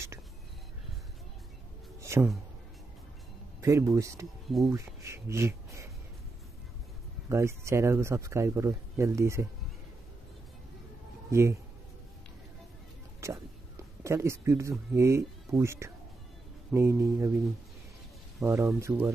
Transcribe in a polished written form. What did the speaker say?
फिर boost boost. Guys channel को subscribe करो जल्दी से। ये चल चल स्पीड, ये बूस्ट नहीं नहीं अभी नहीं, आराम से।